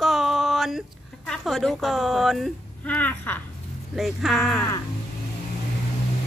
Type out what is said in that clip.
ก่อน ขอดูก่อน 5ค่ะ เลข5